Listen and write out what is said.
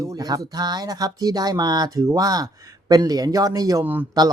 นะครับสุดท้ายนะครับที่ได้มาถือว่าเป็นเหรียญยอดนิยมตลอด